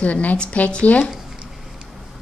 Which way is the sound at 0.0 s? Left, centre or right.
Left.